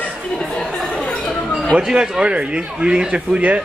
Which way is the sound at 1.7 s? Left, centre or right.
Centre.